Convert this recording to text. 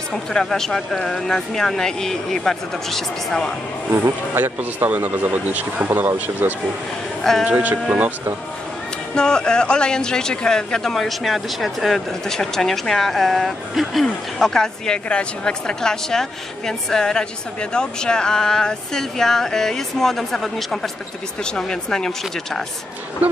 Która weszła na zmianę i bardzo dobrze się spisała. Mhm. A jak pozostałe nowe zawodniczki wkomponowały się w zespół? Jędrzejczyk, Klonowska? No, Ola Jędrzejczyk, wiadomo, już miała doświadczenie, już miała okazję grać w Ekstraklasie, więc radzi sobie dobrze, a Sylwia jest młodą zawodniczką perspektywistyczną, więc na nią przyjdzie czas. No.